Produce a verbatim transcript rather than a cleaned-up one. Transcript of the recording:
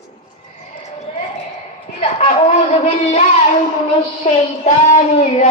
আউযু বিল্লাহি মিনাশ শাইতানির।